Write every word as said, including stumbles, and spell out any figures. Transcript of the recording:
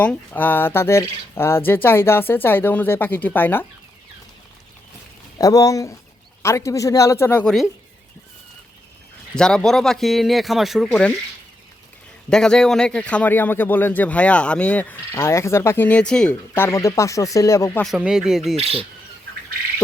আহ, তাদের আহ, যে চাহিদা আছে চাহিদা অনুযায়ী পাখিটি পায় না। এবং আরেকটি বিষয় নিয়ে আলোচনা করি, যারা বড় পাখি নিয়ে খামার শুরু করেন, দেখা যায় অনেক খামারি আমাকে বলেন যে ভাইয়া আমি এক হাজার পাখি নিয়েছি, তার মধ্যে পাঁচশো ছেলে এবং পাঁচশো মেয়ে দিয়ে দিয়েছে।